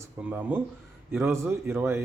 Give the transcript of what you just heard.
తెలుసుకుందాము. ఈరోజు 20.